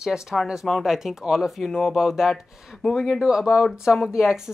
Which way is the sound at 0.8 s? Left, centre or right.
Centre.